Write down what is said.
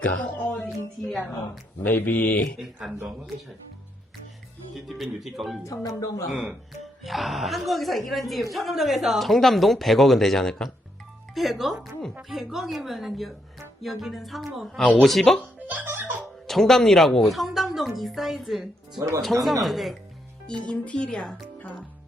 For all the interior. Maybe. เอ๊ะฮันดงไม่ใช่ที่เป็นอยู่ที่เกาหลี 청담동 เหรอ อืม 야, 한국에서 이런 집 청담동에서. 청담동 100억은 되지 않을까? 100억? 응. 100억이면은 여기는 3억. 아, 50억? 청담리라고. 청담동 이 사이즈. What about 청담. 이 인테리어 다.